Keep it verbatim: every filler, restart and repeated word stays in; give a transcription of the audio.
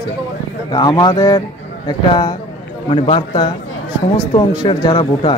আমাদের একটা মানে বার্তা, সমস্ত অংশের যারা ভোটার।